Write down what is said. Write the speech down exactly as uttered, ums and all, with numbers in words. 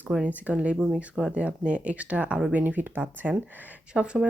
করে নিচ্ছি, কারণ লেবু মিক্স করাতে আপনি এক্সট্রা আরও বেনিফিট পাচ্ছেন। সবসময়।